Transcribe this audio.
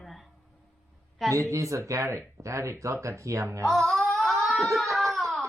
This is a garlic. Garlic ก็กระเทียมไง อ๋อ。